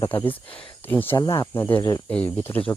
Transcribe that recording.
তাবিজ। তো ইনশাল্লাহ আপনাদের এই ভিতরে।